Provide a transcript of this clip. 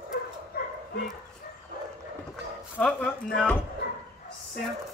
Fica. Oh, oh, não. Senta.